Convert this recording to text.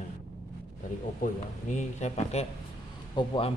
Dari Oppo ya. Ini saya pakai Oppo.